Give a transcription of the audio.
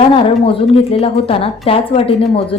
नारळ मोजून घेतलेला होता ना, त्याच वाटीने मोजून.